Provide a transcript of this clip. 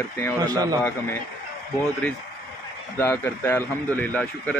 करते हैं और अल्लाह पाक हमें बहुत रिज़्क़ अदा करता है, अल्हम्दुलिल्लाह, शुक्र।